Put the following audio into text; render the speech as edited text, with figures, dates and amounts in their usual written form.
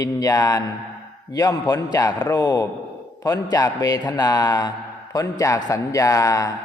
ญญาณ ย่อมพ้นจากรูป พ้นจากเวทนา พ้นจากสัญญา